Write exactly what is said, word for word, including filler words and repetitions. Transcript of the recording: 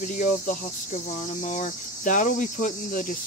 Video of the Husqvarna mower. That'll be put in the description.